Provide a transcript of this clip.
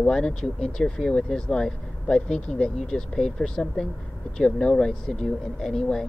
Why don't you interfere with his life by thinking that you just paid for something that you have no rights to do in any way?